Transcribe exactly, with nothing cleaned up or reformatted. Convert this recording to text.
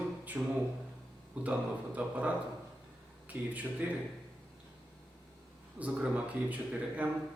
Чому у даного фотоапарату Київ чотири, зокрема Київ чотири М,